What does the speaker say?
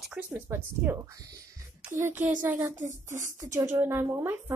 It's Christmas, but still. Okay, so I got this the JoJo and I'm on my phone.